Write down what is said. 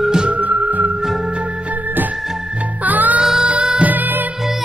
I'm